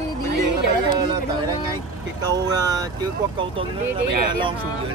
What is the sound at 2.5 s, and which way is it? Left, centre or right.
Speech, centre.